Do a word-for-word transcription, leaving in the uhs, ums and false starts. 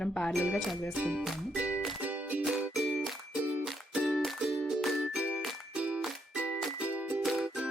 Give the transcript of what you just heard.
ప్యారలల్గా చదివేసుకుంటున్నాము.